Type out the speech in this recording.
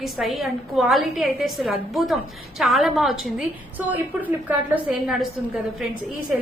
ఇస్తాయి. And quality అయితే అసలు అద్భుతం, చాలా బాగా వచ్చింది. సో ఇప్పుడు ఫ్లిప్కార్ట్ లో సేల్ నడుస్తుంది కదా ఫ్రెండ్స్, ఈ సేల్.